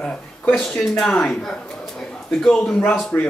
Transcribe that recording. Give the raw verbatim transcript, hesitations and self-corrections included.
Question nine. The Golden Raspberry.